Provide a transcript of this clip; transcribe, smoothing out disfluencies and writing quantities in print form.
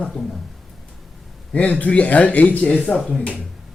합동 나와. 얘는 둘이 RHS 합동이거든.